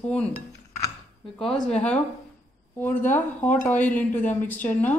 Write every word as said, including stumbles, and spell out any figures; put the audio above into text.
Spoon, because we have poured the hot oil into the mixture now.